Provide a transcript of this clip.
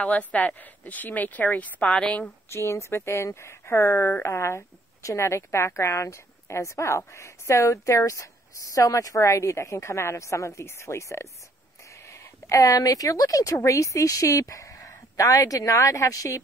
Tell us that she may carry spotting genes within her genetic background as well. So there's so much variety that can come out of some of these fleeces. If you're looking to race these sheep, I did not have sheep.